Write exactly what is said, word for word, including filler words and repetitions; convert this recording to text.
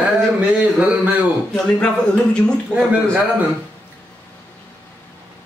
É mesmo, era meu. Eu lembrava, eu lembro de muito pouca É mesmo, coisa. Era mesmo.